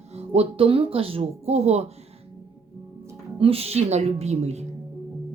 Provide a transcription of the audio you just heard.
От тому кажу, кого мужчина любимый.